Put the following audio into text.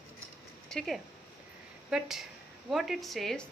ठीक है, but what it says.